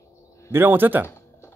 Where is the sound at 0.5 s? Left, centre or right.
Right.